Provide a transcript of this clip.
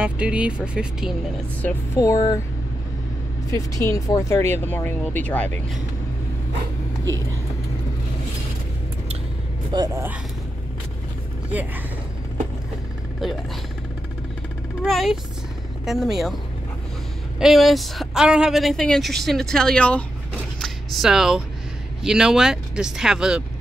Off duty for 15 minutes, so 4:15, 4:30 in the morning we'll be driving. Yeah. But, yeah. Look at that. Rice and the meal. Anyways, I don't have anything interesting to tell y'all. So, you know what? Just have a